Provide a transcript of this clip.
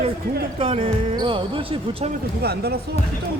공격도 안 해. 뭐야, 8시 불참해서 누가 안 달았어?